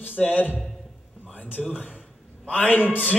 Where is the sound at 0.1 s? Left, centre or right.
Left.